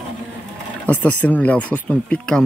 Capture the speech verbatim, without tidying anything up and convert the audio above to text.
Astea sârmele au fost un pic cam